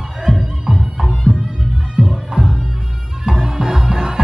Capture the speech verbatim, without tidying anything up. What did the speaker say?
(no speech)